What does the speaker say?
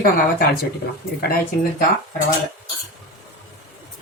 வெங்காவை தாளித்து விட்டுக்கலாம். இது கடாய் சின்னது தான், பரவாயில்ல.